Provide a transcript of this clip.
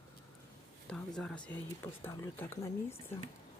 Так, зараз я її поставлю так на місце.